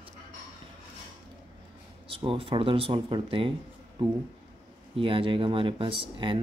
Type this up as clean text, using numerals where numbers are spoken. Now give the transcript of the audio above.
इसको further solve करते हैं। 2 ये आ जाएगा हमारे पास n।